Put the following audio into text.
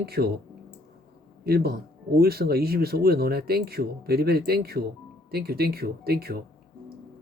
You. 1번 5일선과 21선 우에 노네. Thank you very very thank you thank you thank you thank you.